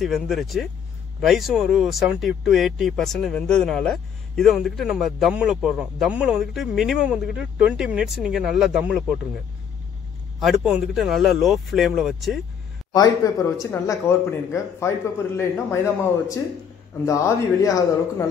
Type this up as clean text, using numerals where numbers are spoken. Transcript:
வெந்துருச்சு. ரைஸும் ஒரு 70 to 80% வெந்ததுனால இதை வந்துக்கிட்டு நம்ம தம்மில் போடுறோம். தம்மில் வந்துக்கிட்டு மினிமம் வந்துக்கிட்டு 20 மினிட்ஸ் நீங்கள் நல்லா தம்மில் போட்டுருங்க. அடுப்பை வந்துக்கிட்டு நல்லா லோ ஃப்ளேமில் வச்சு ஃபாயில் பேப்பரை வச்சு நல்லா கவர் பண்ணிருங்க. ஃபாயில் பேப்பர் இல்லைன்னா மைதா மாவை வச்சு அந்த ஆவி வெளியாகாத அளவுக்கு நல்லா.